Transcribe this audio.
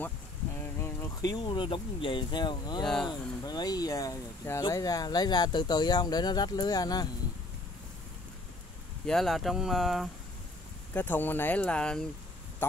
Nó khiếu nó đóng về theo đó, Dạ. Mình phải lấy ra. Dạ, lấy ra từ từ không để nó rách lưới anh ha. Dạ là trong cái thùng hồi nãy là.